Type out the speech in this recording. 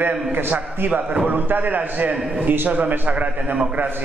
Que s'activa per voluntat de la gent, i això és el més sagrat en democràcia.